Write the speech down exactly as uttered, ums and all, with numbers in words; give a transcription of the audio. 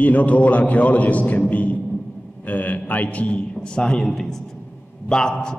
Not all archaeologists can be uh, I T scientists, but